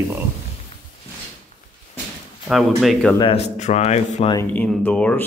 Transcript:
I would make a last try flying indoors.